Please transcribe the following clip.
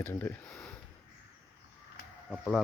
ണ്ട്. അപ്പോഴാണ്.